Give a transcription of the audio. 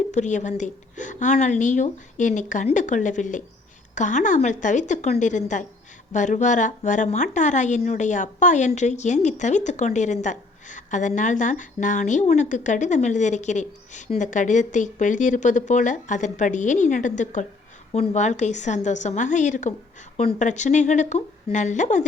புரிய வந்தேன். ஆனால் நீயோ என்னை கண்டு கொள்ளவில்லை. காணாமல் தவித்துக் கொண்டிருந்தாய். வருவாரா வரமாட்டாரா என்னுடைய அப்பா என்று ஏங்கி தவித்துக் கொண்டிருந்தாய். அதனால்தான் நானே உனக்கு கடிதம் எழுதியிருக்கிறேன். இந்த கடிதத்தை எழுதியிருப்பது போல அதன்படியே நீ நடந்து கொள். உன் வாழ்க்கை சந்தோஷமாக இருக்கும். உன் பிரச்சனைகளுக்கும் நல்ல பதில்.